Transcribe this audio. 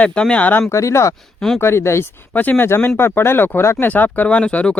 તમે આરામ કરી લો, હું કરી દઈશ. પછી મેં જમીન પર પડેલો ખોરાકને સાફ કરવાનું શરૂ.